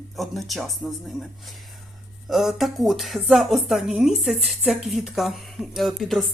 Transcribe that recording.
Одночасно з ними. Так от, за останній місяць ця квітка підросла.